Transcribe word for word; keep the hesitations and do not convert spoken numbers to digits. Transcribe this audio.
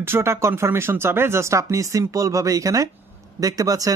উইথড্রটা confirmation চাবে, just আপনি simple ভাবে এখানে দেখতে পাচ্ছেন।